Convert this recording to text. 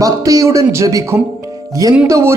பக்தியுடன் ஜெபிக்கும் எந்த ஒரு